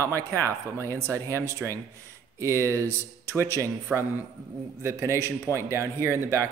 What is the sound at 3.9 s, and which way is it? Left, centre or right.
Speech, centre.